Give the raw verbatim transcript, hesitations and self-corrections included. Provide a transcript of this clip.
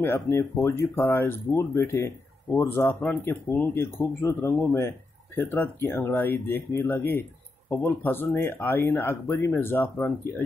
में अपने फौजी फ़राइज़ भूल बैठे और ज़ाफ़रान के फूलों के खूबसूरत रंगों में फितरत की अंगड़ाई देखने लगे। अबुल फजल ने आईन अकबरी में ज़ाफ़रान की।